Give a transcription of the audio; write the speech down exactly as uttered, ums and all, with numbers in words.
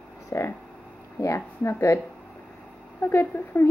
So yeah, not good. Not good, but from